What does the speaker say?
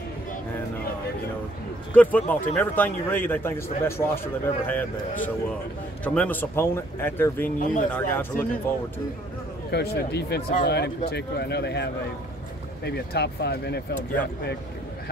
And, you know, good football team. Everything you read, they think it's the best roster they've ever had there. So, tremendous opponent at their venue, and our guys are looking forward to it. Coach, the defensive line in particular, I know they have maybe a top 5 NFL draft pick.